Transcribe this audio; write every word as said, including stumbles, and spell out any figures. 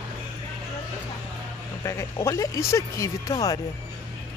Então pega aí. Olha isso aqui, Vitória.